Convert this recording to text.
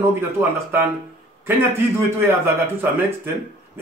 No nginya tu understand Kenya ti ithuĩ twĩyathaga to some extent.